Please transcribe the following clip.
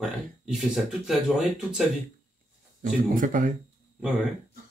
Voilà. Il fait ça toute la journée, toute sa vie. C'est nous. On fait pareil. Ouais.